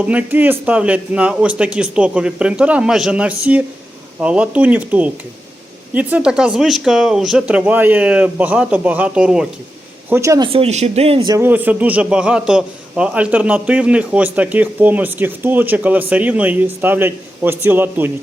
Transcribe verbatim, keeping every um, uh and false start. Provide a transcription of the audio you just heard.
Виробники ставлять на ось такі стокові принтера майже на всі латунні втулки. І це така звичка вже триває багато-багато років. Хоча на сьогоднішній день з'явилося дуже багато альтернативних ось таких помовських втулочок, але все рівно і ставлять ось ці латунні.